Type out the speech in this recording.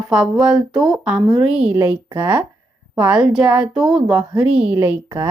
ஃபவ்வல்து அம்ரி இலைக்க வல்ஜஅது லஹ்ரி இலைக்க.